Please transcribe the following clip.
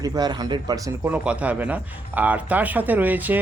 100%, কোনো কথা হবে না। আর তার সাথে রয়েছে।